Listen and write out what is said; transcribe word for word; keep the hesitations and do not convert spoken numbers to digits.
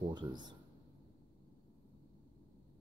Quarters.